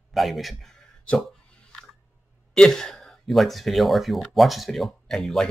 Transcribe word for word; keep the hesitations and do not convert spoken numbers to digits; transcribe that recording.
valuation. So if you like this video, or if you watch this video and you like